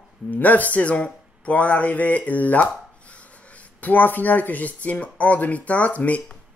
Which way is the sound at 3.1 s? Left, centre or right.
Left.